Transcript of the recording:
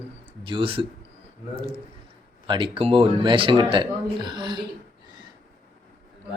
Juice പഠിക്കുമ്പോൾ ഉന്മേഷം കിട്ടാൻ. മുന്തിരി.